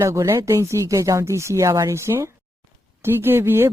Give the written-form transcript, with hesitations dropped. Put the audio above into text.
လက်ကိုလည်း သိမ်းဆည်းခဲ့ကြောင်း သိရှိရပါတယ်ရှင်။ DKBA။